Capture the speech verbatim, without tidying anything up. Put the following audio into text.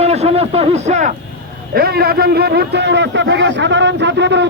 সমস্ত হিস্সা এই রাজেন্দ্রপুর চৌরাস্তা থেকে সাধারণ ছাত্রদের।